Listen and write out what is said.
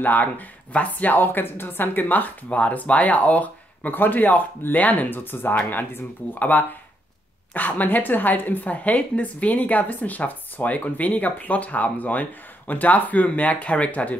Lagen, was ja auch ganz interessant gemacht war. Das war ja auch, man konnte ja auch lernen sozusagen an diesem Buch, aber man hätte halt im Verhältnis weniger Wissenschaftszeug und weniger Plot haben sollen und dafür mehr Character.